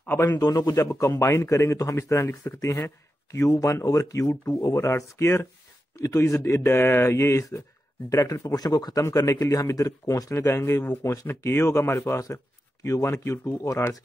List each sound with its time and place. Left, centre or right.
0.2 s speech: left
2.2 s speech: left
2.6 s speech: left
5.9 s speech: left
8.5 s speech: left
9.1 s speech: left
10.3 s speech: left